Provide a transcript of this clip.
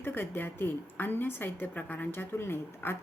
गद्यातील अन्य साहित्य प्रकारांच्या तुलनेत.